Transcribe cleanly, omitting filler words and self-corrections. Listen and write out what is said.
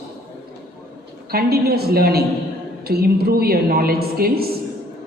Continuous learning to improve your knowledge skills.